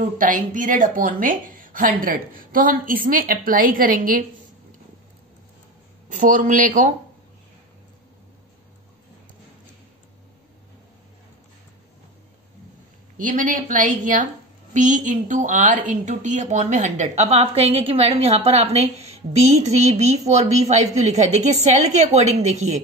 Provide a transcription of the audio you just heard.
Time period upon में 100। तो हम इसमें अप्लाई करेंगे फॉर्मूले को। ये मैंने अप्लाई किया P into R into T upon में 100। अब आप कहेंगे कि मैडम यहां पर आपने B3 B4 B5 क्यों लिखा है? देखिए सेल के अकॉर्डिंग देखिए।